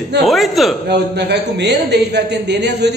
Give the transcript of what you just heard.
Não, 8? Não, nós vai comendo, daí a gente vai atendendo e às 8.